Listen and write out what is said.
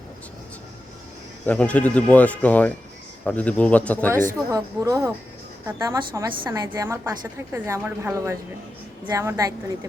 আচ্ছা আচ্ছা। এখন সে যদি বয়স্ক হয় আর যদি বউ বাচ্চা থাকে? বয়স্ক হোক বুড়ো হোক তাতে আমার সমস্যা নাই, যে আমার পাশে থাকবে, যে আমার ভালোবাসবে, যে আমার দায়িত্ব নিতে।